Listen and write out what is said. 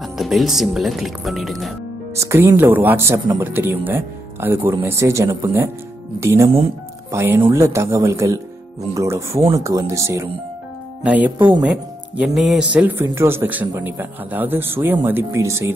அந்த பெல் சிம்பிளை கிளிக் பண்ணிடுங்க. ஸ்க்ரீனில் ஒரு வாட்ஸ்அப் நம்பர் தெரியுங்க, அதுக்கு ஒரு மெசேஜ் அனுப்புங்க. தினமும் பயனுள்ள தகவல்கள் உங்களோட ஃபோனுக்கு வந்து சேரும். நான் எப்பவுமே என்னையே செல்ஃப் இன்ட்ரோஸ்பெக்ஷன் பண்ணிப்பேன், அதாவது சுய மதிப்பீடு செய்து.